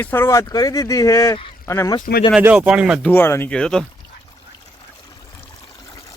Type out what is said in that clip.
શરૂઆત કરી દીધી છે અને મસ્ત મજાના જાઓ પાણીમાં ધુવાડા નીકળે તો.